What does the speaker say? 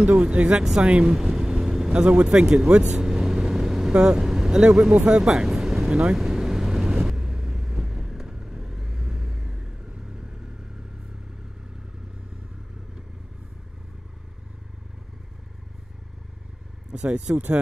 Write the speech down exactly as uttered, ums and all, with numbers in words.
Handles the exact same as I would think it would, but a little bit more further back, you know. So it still turns.